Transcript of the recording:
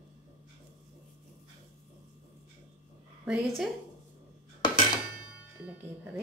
হয়ে গেছে। এটাকে এইভাবে।